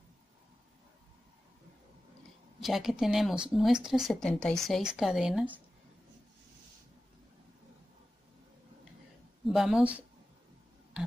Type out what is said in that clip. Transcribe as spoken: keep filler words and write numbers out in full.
Ya que tenemos nuestras setenta y seis cadenas, vamos a